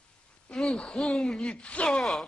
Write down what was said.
Умница!